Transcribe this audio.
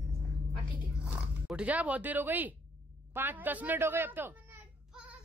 ठीक है, उठ जा, बहुत देर हो गई, 5-10 मिनट हो गए अब तो।